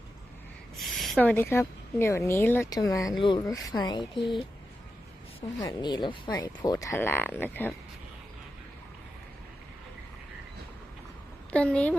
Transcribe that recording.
สวัสดีครับ เดี๋ยวนี้เราจะมาดูรถไฟที่ สถานีรถไฟโพธารามนะครับ ตอนนี้